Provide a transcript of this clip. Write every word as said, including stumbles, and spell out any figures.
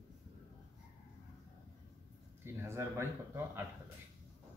তিন হাজার বাই কত? আট হাজার।